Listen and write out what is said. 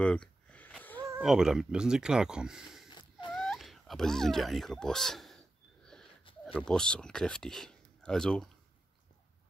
Aber damit müssen sie klarkommen. Aber sie sind ja eigentlich robust. Robust und kräftig. Also.